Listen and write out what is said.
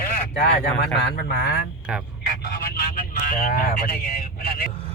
จ้าจ้ามันหมานมันหมาน ครับ ครับเอามันมามันมา จ้าสวัสดี อะไร